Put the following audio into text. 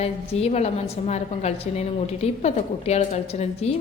ജീവുള്ള മനുഷ്യന്മാരൊപ്പം കളിച്ചതിനും കൂട്ടിയിട്ട് ഇപ്പോഴത്തെ കുട്ടികൾ കളിച്ചത്.